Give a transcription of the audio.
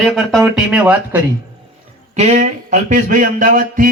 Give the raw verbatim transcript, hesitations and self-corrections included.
કાર્યકર્તાઓ ટીમે વાત કરી કે અલ્પેશભાઈ અમદાવાદથી.